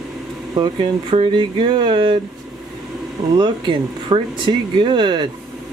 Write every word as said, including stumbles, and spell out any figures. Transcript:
Looking pretty good. Looking pretty good.